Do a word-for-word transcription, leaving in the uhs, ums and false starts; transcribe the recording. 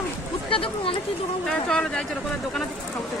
ফুচকা দোকান অনেকই দোকান। চলো যাই, চলো কোথায় দোকান আছে খাবো।